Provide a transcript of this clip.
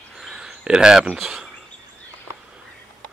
It happens.